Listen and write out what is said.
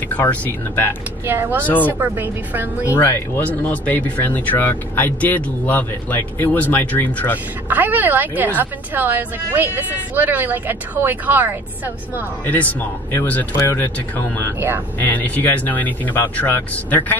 The car seat in the back. Yeah, it wasn't super baby friendly. Right, it wasn't the most baby friendly truck. I did love it. Like, it was my dream truck. I really liked it up until I was like, wait, this is literally like a toy car. It's so small. It is small. It was a Toyota Tacoma. Yeah. And if you guys know anything about trucks, they're kind